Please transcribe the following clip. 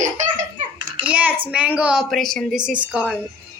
Yes, mango operation this is called.